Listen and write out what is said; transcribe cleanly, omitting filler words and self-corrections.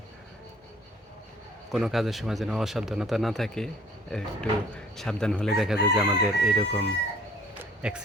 কোনো কাজের সময় যেন অসাবধানতা না থাকে, একটু সাবধান হলে দেখা যায় যে আমাদের এরকম।